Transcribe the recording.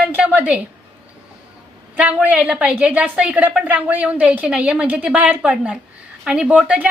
मध्ये रांगोळी यायला पाहिजे. जास्त इकडे पण रांगोळी येऊन द्यायची नाहीये, म्हणजे ती बाहेर पडणार. आणि बोट जे